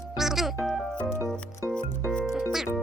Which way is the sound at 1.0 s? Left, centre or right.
Left.